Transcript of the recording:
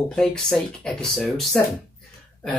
Plague's Sake episode 7.